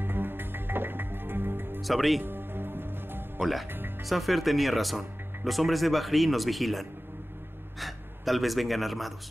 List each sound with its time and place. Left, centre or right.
0.0 s music: right
1.8 s speech: centre
2.2 s music: right
4.0 s speech: centre